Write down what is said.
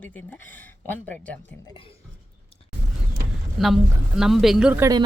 ತಿಂದೆ, ಒಂದು bread jam ತಿಂದೆ. ನಮ್ಮ ಬೆಂಗಳೂರು ಕಡೆ.